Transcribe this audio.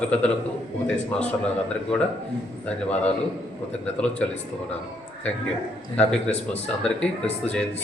పెద్దలకు, ఉపదేశ మాస్టర్లకు అందరికీ కూడా ధన్యవాదాలు, కృతజ్ఞతలు చెల్లిస్తూ ఉన్నాను. Thank you. Happy Christmas అందరికీ. క్రీస్తు జయంతి.